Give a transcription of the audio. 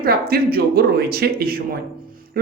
প্রাপ্তির যোগও রয়েছে এই সময়।